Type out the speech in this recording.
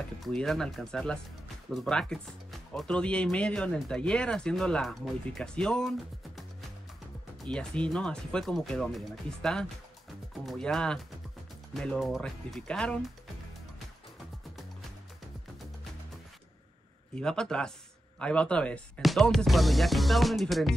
Que pudieran alcanzar los brackets. Otro día y medio en el taller haciendo la modificación. Y así, ¿no? Así fue como quedó. Miren, aquí está. Como ya me lo rectificaron. Y va para atrás. Ahí va otra vez. Entonces, cuando ya quitaron el diferencial,